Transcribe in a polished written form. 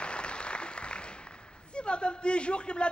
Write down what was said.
C'est madame Dijour qui me l'a.